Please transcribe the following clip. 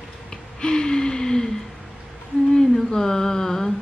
Ay, nako.